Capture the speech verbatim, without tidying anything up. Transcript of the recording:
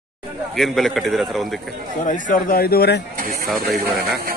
ಏನ್ ಬೆಲೆ ಕಟ್ಟಿದ್ದೀರಾ ಸರ್ ಒಂದಕ್ಕೆ? ಸರ್ ಐದು ಸಾವಿರದ ಐದೂವರೆ. ಐದು ಸಾವಿರದ ಐದುವರೆನಾ?